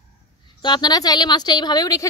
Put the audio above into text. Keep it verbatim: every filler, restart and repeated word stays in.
তো আপনারা চাইলে মাছটা এইভাবেও রেখে